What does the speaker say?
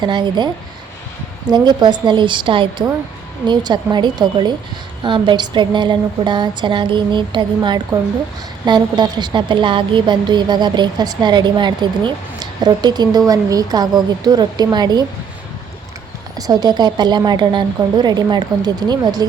ಚೆನ್ನಾಗಿದೆ. ನನಗೆ ಪರ್ಸ್ನಲಿ ಇಷ್ಟ ಆಯಿತು. ನೀವು ಚೆಕ್ ಮಾಡಿ ತೊಗೊಳ್ಳಿ. ಬೆಡ್ ಸ್ಪ್ರೆಡ್ನೆಲ್ಲನೂ ಕೂಡ ಚೆನ್ನಾಗಿ ನೀಟಾಗಿ ಮಾಡಿಕೊಂಡು ನಾನು ಕೂಡ ಫ್ರೆಶ್ನಪ್ ಎಲ್ಲ ಆಗಿ ಬಂದು ಇವಾಗ ಬ್ರೇಕ್ಫಾಸ್ಟ್ನ ರೆಡಿ ಮಾಡ್ತಿದ್ದೀನಿ. ರೊಟ್ಟಿ ತಿಂದು 1 ವೀಕ್ ಆಗೋಗಿತ್ತು. ರೊಟ್ಟಿ ಮಾಡಿ ಸೌತೆಕಾಯಿ ಪಲ್ಯ ಮಾಡೋಣ ಅಂದ್ಕೊಂಡು ರೆಡಿ ಮಾಡ್ಕೊತಿದ್ದೀನಿ. ಮೊದಲಿಗೆ.